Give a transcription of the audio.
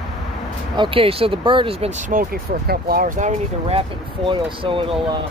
Okay, so the bird has been smoking for a couple hours. Now we need to wrap it in foil so it'll